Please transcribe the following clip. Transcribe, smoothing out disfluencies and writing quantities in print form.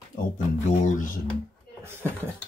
Open doors and.